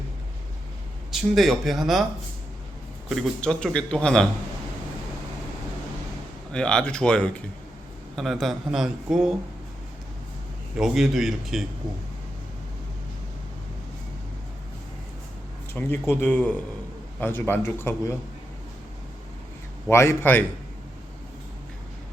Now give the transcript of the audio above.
침대 옆에 하나, 그리고 저쪽에 또 하나. 아주 좋아요. 이렇게 하나 있고 여기도 이렇게 있고 전기 코드 아주 만족하고요. 와이파이.